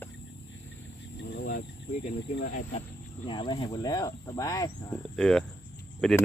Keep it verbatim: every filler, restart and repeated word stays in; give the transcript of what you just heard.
เราว่าคุยกันขึ้นว่าไอ้ตัดหญ้าไว้ให้หมดแล้วสบาย เออ ไปเด่น